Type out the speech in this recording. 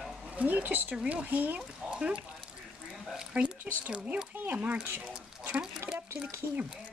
Are you just a real ham? Hmm? Are you just a real ham, aren't you? Trying to get up to the camera.